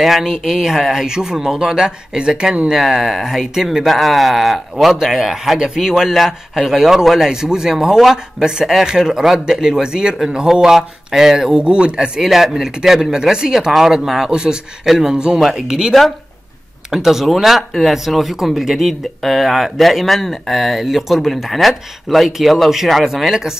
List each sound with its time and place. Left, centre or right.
0.0 s speech: centre
2.7 s speech: centre
12.2 s speech: centre
16.9 s speech: centre